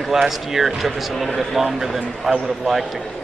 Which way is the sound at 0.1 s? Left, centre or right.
Centre.